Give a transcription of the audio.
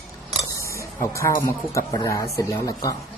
เอาข้าวมาคลุกกับปลาร้าเสร็จแล้วเราก็